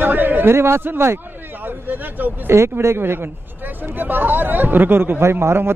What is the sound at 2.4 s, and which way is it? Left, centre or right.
Speech, right.